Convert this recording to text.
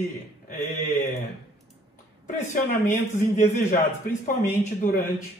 pressionamentos indesejados, principalmente durante